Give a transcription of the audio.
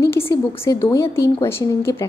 किसी बुक से 2 या 3 क्वेश्चन इनके।